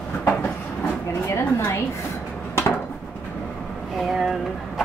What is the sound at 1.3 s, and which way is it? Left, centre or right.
Speech, left.